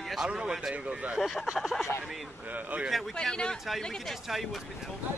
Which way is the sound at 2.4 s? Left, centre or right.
Right.